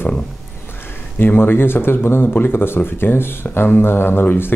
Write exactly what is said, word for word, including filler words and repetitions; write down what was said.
Οι αιμορραγίες αυτές μπορεί να είναι πολύ καταστροφικές, αν αναλογιστεί.